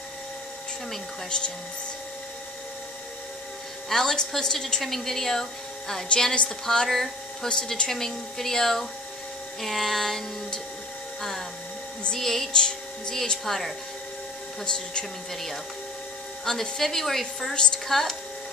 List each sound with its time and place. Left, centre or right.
3.9 s a woman's voice: centre
6.0 s a woman's voice: centre
11.1 s music: centre
12.2 s a woman's voice: centre
14.6 s a woman's voice: centre
16.4 s a woman's voice: centre